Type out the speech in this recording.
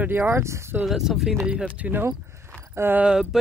Yards, so that's something that you have to know. But